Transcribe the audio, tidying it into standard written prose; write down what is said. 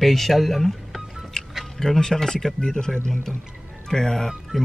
Facial, ano? Ganun siya kasikat dito sa Edmonton. Kaya yung